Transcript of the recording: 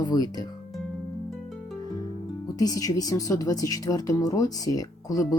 У 1824 році, коли була